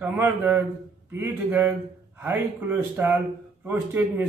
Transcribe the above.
कमर दर्द, पीठ दर्द, high cholesterol, prostate में।